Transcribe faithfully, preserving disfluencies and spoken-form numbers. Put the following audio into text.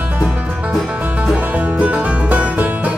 (no speech)